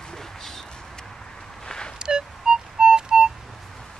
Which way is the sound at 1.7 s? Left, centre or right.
Centre.